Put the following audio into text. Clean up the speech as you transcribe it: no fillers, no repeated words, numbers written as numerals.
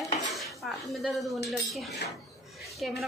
हाथ में दर्द होने लग गया। कैमरा।